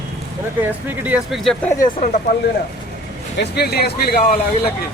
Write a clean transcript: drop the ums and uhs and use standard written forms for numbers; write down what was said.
వెనక ఎస్పీకి డిఎస్పీకి చెప్తేనే చేస్తారంట పనులు. ఎస్పీలు డిఎస్పీలు కావాలా వీళ్ళకి?